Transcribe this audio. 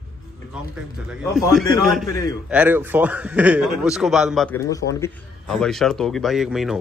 Long time चलेगी। Phone देना आज फिर। अरे फोन उसको बाद में बात करेंगे उस फोन की। हाँ भाई शर्त होगी भाई, एक महीना।